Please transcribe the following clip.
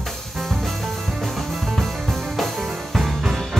(no speech)